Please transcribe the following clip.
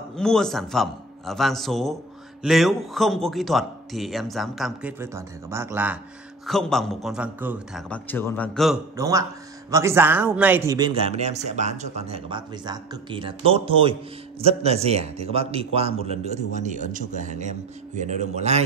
Mua sản phẩm vang số nếu không có kỹ thuật thì em dám cam kết với toàn thể các bác là không bằng một con vang cơ, thả các bác chơi con vang cơ, đúng không ạ? Và cái giá hôm nay thì bên cửa hàng bên em sẽ bán cho toàn thể các bác với giá cực kỳ là tốt thôi, rất là rẻ. Thì các bác đi qua một lần nữa thì hoan hỉ ấn cho cửa hàng em Huyền Audio một like.